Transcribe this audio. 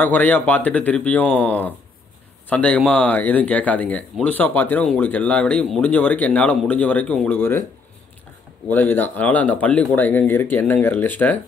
குறையாக பார்த்துட்டு திருப்பியும் சந்தேகமாக எதுவும் கேட்காதீங்க. முழுசாக பார்த்தீங்கன்னா உங்களுக்கு எல்லா விடையும் முடிஞ்ச வரைக்கும், என்னால் முடிஞ்ச வரைக்கும் உங்களுக்கு ஒரு உதவி தான். அதனால் அந்த பள்ளிக்கூடம் எங்கெங்கே இருக்குது என்னங்கிற லிஸ்ட்டை.